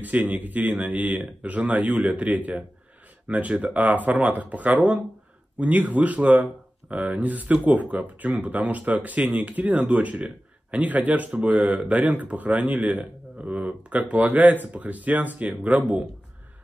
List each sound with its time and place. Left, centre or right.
0.0 s speech: right